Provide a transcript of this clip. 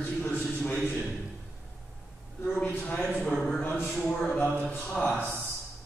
Particular situation. There will be times where we're unsure about the costs.